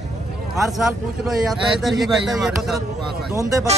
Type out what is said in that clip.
हर साल पूछ लो, ये आता है इधर, ये कहता है ये बकरा दोंदे।